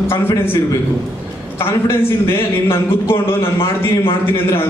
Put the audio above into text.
Confidence ಇರಬೇಕು. Confidence ಇಲ್ಲದೆ ನೀನು ನಾನು ಕುತ್ಕೊಂಡು ನಾನು ಮಾಡ್ತೀನಿ ಮಾಡ್ತೀನಿ ಅಂದ್ರೆ.